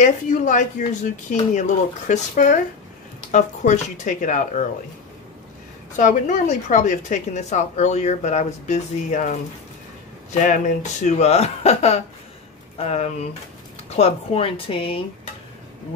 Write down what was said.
If you like your zucchini a little crisper, of course you take it out early. So I would normally probably have taken this out earlier, but I was busy jamming to Club Quarantine.